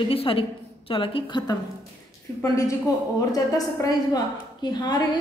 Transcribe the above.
सारी चालाकी खत्म। फिर पंडित जी को और ज़्यादा सरप्राइज हुआ कि हाँ रे।